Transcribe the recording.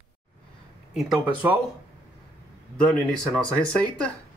Então, pessoal, dando início à nossa receita.